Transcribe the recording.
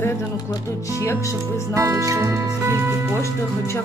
Всередину кладу чек, щоб ви знали, що скільки коштує. Хоча